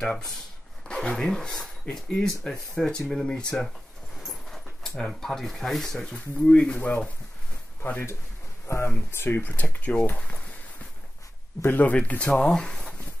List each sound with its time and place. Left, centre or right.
0.8 s speech: centre
6.1 s speech: centre
8.6 s speech: left
9.1 s speech: left
9.5 s speech: left
11.6 s speech: left
12.4 s speech: centre